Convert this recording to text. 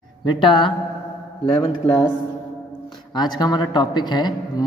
बेटा 11th class, आज का हमारा टॉपिक है।